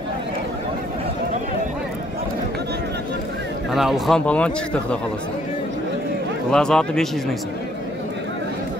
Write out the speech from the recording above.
Mana Ilhom polvon chiqdi, xudo xolasa. Bular zoti 500 ming so'm.